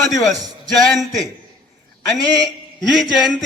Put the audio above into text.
दिवस जयंती आणि ही जयंती.